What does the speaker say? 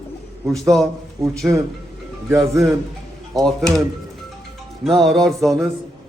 Kuşta uçun, gezin, atın, ne ararsanız.